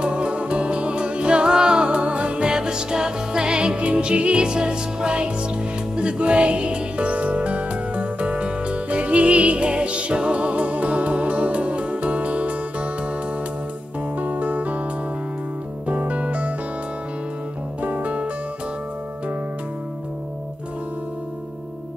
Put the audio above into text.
No, I'll never stop thanking Jesus Christ for the grace that he has shown.